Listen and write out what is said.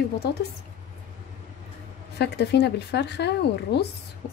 وبطاطس، فاكتفينا بالفرخه والرز.